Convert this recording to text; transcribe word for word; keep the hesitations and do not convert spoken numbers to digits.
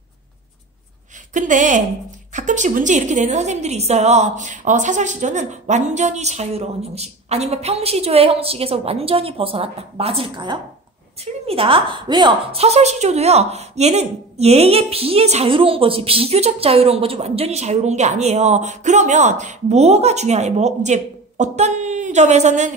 근데 가끔씩 문제 이렇게 내는 선생님들이 있어요. 어, 사설시조는 완전히 자유로운 형식, 아니면 평시조의 형식에서 완전히 벗어났다. 맞을까요? 틀립니다. 왜요? 사설시조도요. 얘는 얘에 비해 자유로운 거지, 비교적 자유로운 거지 완전히 자유로운 게 아니에요. 그러면 뭐가 중요해요? 뭐 이제 어떤 점에서는